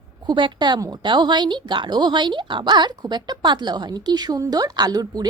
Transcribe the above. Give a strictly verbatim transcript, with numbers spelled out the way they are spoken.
খুব একটা মোটাও হয়নি, গাঢ়ও হয়নি, আবার খুব একটা পাতলাও হয়নি। কি সুন্দর আলুর পুরের।